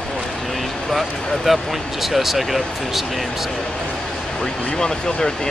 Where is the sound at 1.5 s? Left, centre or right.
Centre.